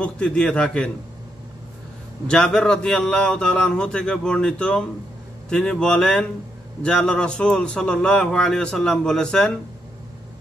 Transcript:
মুক্তি দিয়ে থাকেন। জাবের রাদিয়াল্লাহু তাআলা আনহু থেকে বর্ণিত, তিনি বলেন যে আল্লাহ রাসূল সাল্লাল্লাহু আলাইহি ওয়াসাল্লাম বলেছেন,